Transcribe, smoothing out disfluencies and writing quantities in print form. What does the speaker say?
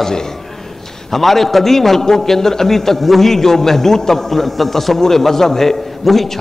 है। हमारे कदीम हलकों के अंदर अभी तक वही जो महदूद तसव्वुर मज़हब है वही।